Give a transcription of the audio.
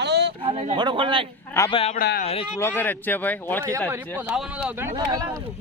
મોઢું ખોલ નાખ. આ ભાઈ આપણા હરીશ બ્લોગર જ છે ભાઈ, ઓળખીતા જ છે.